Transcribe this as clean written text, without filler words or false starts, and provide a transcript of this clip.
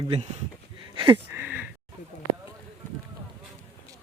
একদিন।